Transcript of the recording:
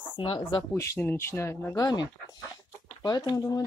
С запущенными, начиная ногами. Поэтому, думаю,